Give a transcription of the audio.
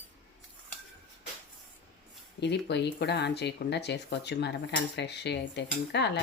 ఇది పొయ్యి కూడా ఆన్ చేయకుండా చేసుకోవచ్చు మరమరాలు ఫ్రెష్ అయితే కనుక. అలా.